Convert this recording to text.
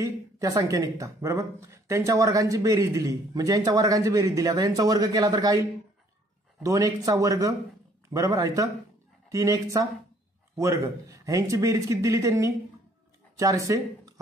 त्या संख्या निघता, बरोबर. त्यांच्या वर्गांची बेरीज दिली, म्हणजे यांच्या वर्गांची बेरीज दिली. आता यांचा वर्ग केला तर काय येईल? 2 एकचा वर्ग, बरोबर, इथं 3 एकचा वर्ग. ह्यांची बेरीज किती दिली त्यांनी? 400.